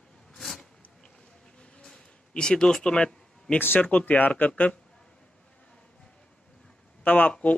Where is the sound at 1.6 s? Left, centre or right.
Centre.